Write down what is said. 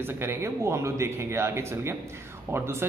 से करेंगे वो हम लोग देखेंगे आगे चल के। और दूसरा।